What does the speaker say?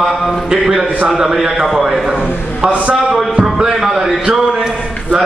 E quella di Santa Maria Capua Vetere. Passato il problema alla Regione, la